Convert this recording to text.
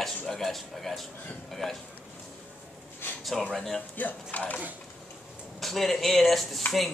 You, I got you, I got you, I got you. Tell him right now? Yeah. All right. Clear the air, that's the single.